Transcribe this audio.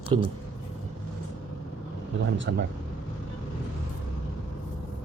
ครึ่งหนึ่ง ไม่ต้องให้มันสั้นมาก